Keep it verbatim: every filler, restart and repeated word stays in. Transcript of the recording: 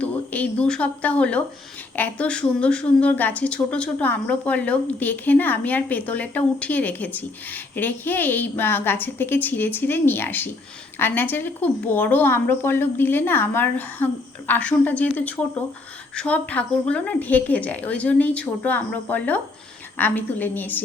এই দু সপ্তাহ হলো এত সুন্দর সুন্দর গাছে ছোট ছোট আম্রপল্লব দেখে না আমি আর পেতলেরটা উঠিয়ে রেখেছি, রেখে এই গাছের থেকে ছিঁড়ে ছিঁড়ে নিয়ে আসি। আর ন্যাচারালি খুব বড় আম্রপল্লব দিলে না আমার আসনটা যেহেতু ছোট, সব ঠাকুরগুলো না ঢেকে যায়, ওই জন্যেই ছোটো আম্রপল্লব আমি তুলে নিয়ে এসেছি।